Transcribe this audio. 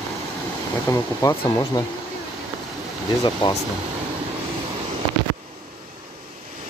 Поэтому купаться можно безопасно.